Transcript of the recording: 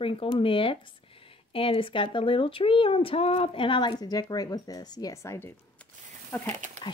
Sprinkle mix. And it's got the little tree on top. And I like to decorate with this. Yes, I do. Okay, I